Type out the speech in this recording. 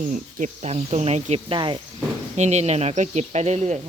เก็บตังค์ตรงไหนเก็บได้ นิดๆหน่อยๆก็เก็บไปเรื่อยๆ